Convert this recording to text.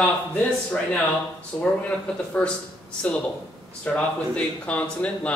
Off this right now, so where we're going to put the first syllable. Start off with the consonant.